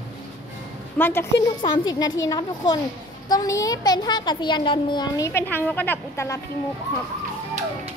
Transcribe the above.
มันจะขึ้นทุก 30 นาทีนะครับทุกคน ตรงนี้เป็นท่าอากาศยานดอนเมือง นี้เป็นทางยกระดับอุตราภิมุขครับ